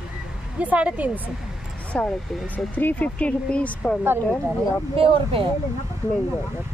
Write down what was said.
ये 350। 350, 350 रुपीज़ पर मीटर ये आपको प्योर पे है। मिल जाएगा।